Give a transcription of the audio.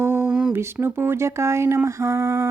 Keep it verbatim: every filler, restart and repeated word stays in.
ఓం విష్ణుపూజకాయ నమః.